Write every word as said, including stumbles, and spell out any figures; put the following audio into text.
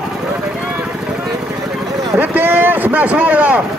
रितेश मैसवाल का।